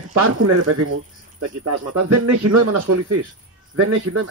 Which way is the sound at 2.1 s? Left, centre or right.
Right.